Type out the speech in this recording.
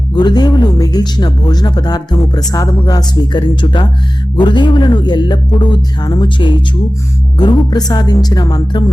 గురుదేవులు మిగిల్చిన భోజన పదార్థము ప్రసాదముగా స్వీకరించుట, గురుదేవులను ఎల్లప్పుడూ ధ్యానము చేయుచు గురువు ప్రసాదించిన మంత్రమును.